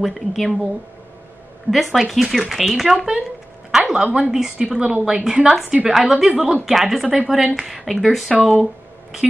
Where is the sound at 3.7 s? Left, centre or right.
Centre.